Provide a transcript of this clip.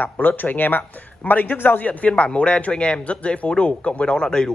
Plus cho anh em ạ. Mặt hình thức giao diện phiên bản màu đen cho anh em rất dễ phối đồ, cộng với đó là đầy đủ.